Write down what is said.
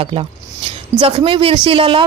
लागला. जखमी वीरशिलाला.